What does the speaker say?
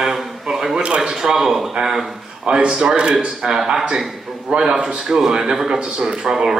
But I would like to travel. I started acting right after school, and I never got to sort of travel around.